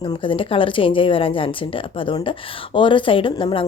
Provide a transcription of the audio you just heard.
നമുക്കതിന്റെ colour ചേഞ്ചായി വരാൻ chance ഉണ്ട്. അപ്പോൾ അതുകൊണ്ട് ഓരോ സൈഡും നമ്മൾ